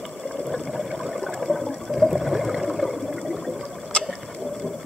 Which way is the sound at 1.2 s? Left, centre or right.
Centre.